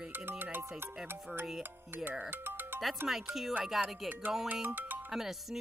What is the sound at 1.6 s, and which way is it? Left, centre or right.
Speech, right.